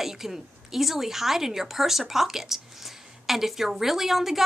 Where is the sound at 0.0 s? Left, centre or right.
Centre.